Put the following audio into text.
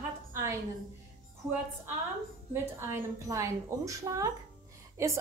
Hat einen Kurzarm mit einem kleinen Umschlag, ist